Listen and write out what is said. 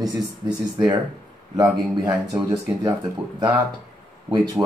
This is there lagging behind, so we're just going to have to put that, which